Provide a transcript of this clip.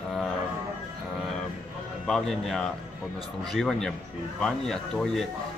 Bavljenja, odnosno uživanja u banji, a to je